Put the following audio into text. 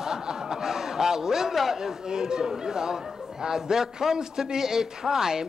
Linda is aging, you know. There comes to be a time.